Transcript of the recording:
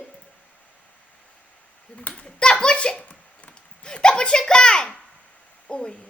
Та почекай! Ой.